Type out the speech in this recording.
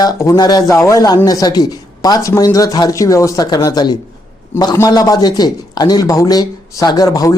होणाऱ्या जावयाला आणण्यासाठी 5 महिंद्रा थारची व्यवस्था करण्यात आली. मखमलाबाद येथे अनिल भावले, सागर भावले.